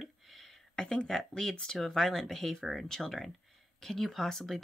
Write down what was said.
I think that leads to a violent behavior in children. Can you possibly